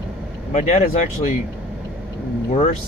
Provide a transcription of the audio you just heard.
My dad is actually worse.